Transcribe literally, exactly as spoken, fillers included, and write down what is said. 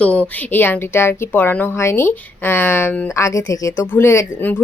তো এই আংটিটা আর কি পরানো হয়নি আগে থেকে, তো ভুলে।